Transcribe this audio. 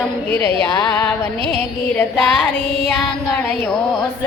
ગિરયાવને Girdhari આંગણયો.